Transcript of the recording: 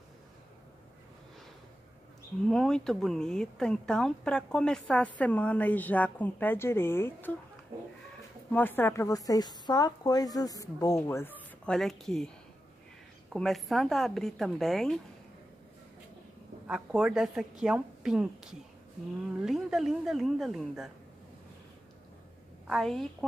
Muito bonita. Então, para começar a semana aí já com o pé direito, mostrar para vocês só coisas boas. Olha aqui, começando a abrir também, a cor dessa aqui é um pink. Linda, linda, linda, linda. Aí,